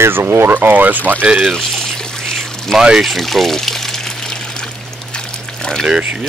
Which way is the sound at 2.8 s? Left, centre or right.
Centre.